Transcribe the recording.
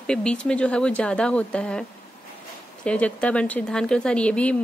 पे बीच में जो है वो ज़्यादा होता है। संयोजकता बंट सिद्धांत के अनुसार ये भी।